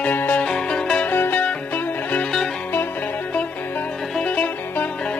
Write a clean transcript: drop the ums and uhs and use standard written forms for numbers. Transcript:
(no speech)